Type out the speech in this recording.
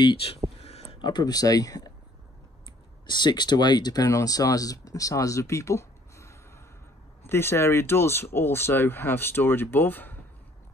I'd probably say 6 to 8, depending on sizes of people. This area does also have storage above.